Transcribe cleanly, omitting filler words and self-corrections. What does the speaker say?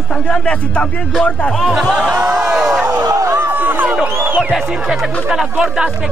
Tan grandes y también gordas. Por decir que te gustan las gordas, te